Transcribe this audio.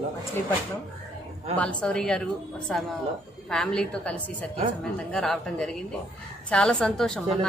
మచిలీపట్నం బాలశౌరి గారు ఫ్యామిలీతో కలిసి సతీ సమేతంగా రావటం జరిగింది. చాలా సంతోషం. మొన్న